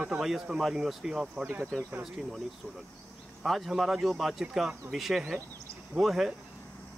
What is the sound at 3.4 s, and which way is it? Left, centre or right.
Speech, centre.